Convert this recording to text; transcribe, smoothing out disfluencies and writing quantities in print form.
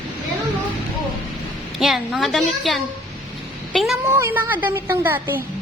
Meron, oh. Yan, mga damit yan. Tingnan mo yung mga damit ng dati.